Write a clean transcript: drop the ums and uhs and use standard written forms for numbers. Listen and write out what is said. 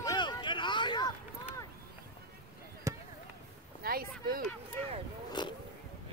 Will, get higher! Nice boot.